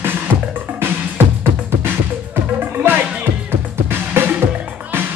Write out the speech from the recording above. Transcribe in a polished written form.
Mikey.